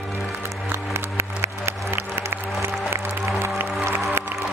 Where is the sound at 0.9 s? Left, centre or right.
Right.